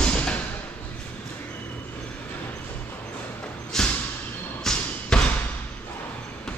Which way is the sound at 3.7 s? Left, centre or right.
Centre.